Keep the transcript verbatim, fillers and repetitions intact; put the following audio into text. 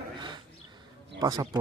Pasa por